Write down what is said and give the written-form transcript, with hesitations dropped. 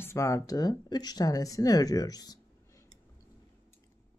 Vardı. 3 tanesini örüyoruz.